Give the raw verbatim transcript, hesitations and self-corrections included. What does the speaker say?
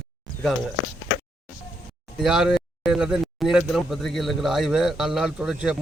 இருக்காங்க. யாருங்கிறத நீங்களே தினம் பத்திரிகையில் இருக்கிற ஆய்வை நாலு நாள் தொடர்ச்சியாக.